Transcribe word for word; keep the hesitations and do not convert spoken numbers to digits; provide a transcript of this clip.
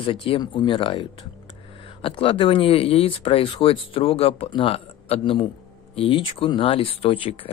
Затем умирают. Откладывание яиц происходит строго на одному яичку на листочек.